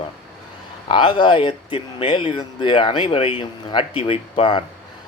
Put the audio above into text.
ஆகாயத்தின் மேலிருந்து அனைவரையும் ஆட்டி வைப்பான்.